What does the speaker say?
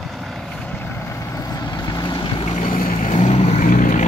(no speech)